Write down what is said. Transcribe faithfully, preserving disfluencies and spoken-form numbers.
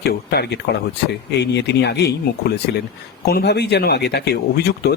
কেও টার্গেট করা হচ্ছে। এই নিয়ে তিনি আগেই মুখ খুলেছিলেন। কোনোভাবেই যেন আগে তাকে অভিযুক্ত।